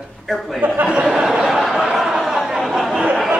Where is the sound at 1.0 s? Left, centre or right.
Centre.